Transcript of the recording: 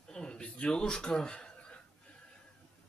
Безделушка.